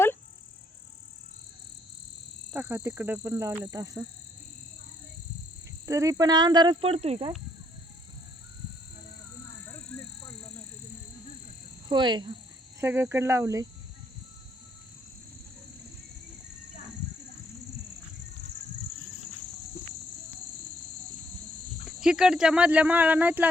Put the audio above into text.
टाका तिकडं पण लावलं असं, तरी पण अंधारच पडतोय का? होय, सगळीकडे लावलंय. हिकडच्या मधल्या माळा नाहीत.